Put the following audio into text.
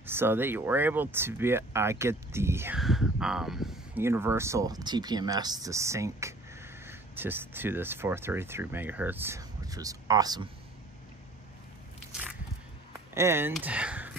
So they were able to get the universal TPMS to sync to this 433 megahertz, which was awesome. And